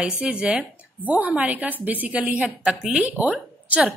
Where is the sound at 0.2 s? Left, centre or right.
Centre.